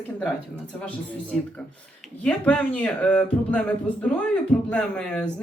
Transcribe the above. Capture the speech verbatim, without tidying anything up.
Кіндратівна, це ваша сусідка. Є певні е, проблеми по здоров'ю, проблеми з.